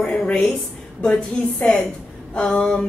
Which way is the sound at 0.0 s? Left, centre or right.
Centre.